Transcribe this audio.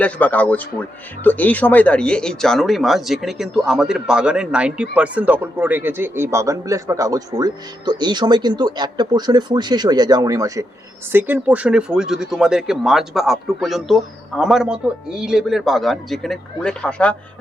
বা কাগজ ফুল। তো এই সময় দাঁড়িয়ে এই জানুয়ারি মাস, যেখানে কিন্তু আমাদের বাগানের 90% দখল করে রেখেছে এই বাগান বিলাস বা কাগজ ফুল, তো এই সময় কিন্তু একটা পোর্শনে ফুল শেষ হয়ে যায় জানুয়ারি মাসে। সেকেন্ড পোর্শনের ফুল যদি তোমাদেরকে মার্চ বা আপ টু পর্যন্ত আমার মতো এই লেভেলের বাগান, যেখানে ফুলে ঠাসা।